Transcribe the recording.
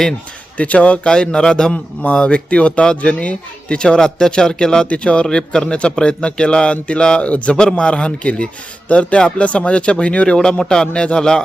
बहीण, तिच्यावर काय नराधम व्यक्ती होता ज्यांनी तिच्यावर अत्याचार केला, तिच्यावर रेप करण्याचा प्रयत्न केला आणि तिला जबर मारहाण केली. तर त्या आपल्या समाजाच्या बहिणीवर एवढा मोठा अन्याय झाला.